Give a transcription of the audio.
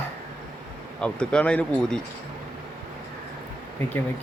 അവത്തക്കാണ് അതിന് പൂതി.